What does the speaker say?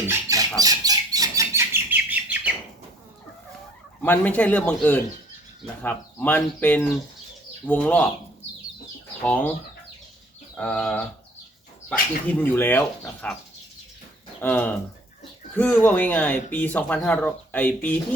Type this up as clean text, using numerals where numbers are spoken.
นะครับ มันไม่ใช่เรื่องบังเอิญนะครับ มันเป็น วงรอบ ของ ปฏิทินอยู่แล้วนะครับ คือว่าง่ายๆปี 2500ไอปีที่